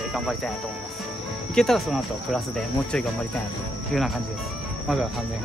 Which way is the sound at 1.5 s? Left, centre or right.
Centre.